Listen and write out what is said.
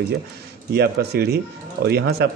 लीजिए, ये आपका सीढ़ी और यहाँ से आप।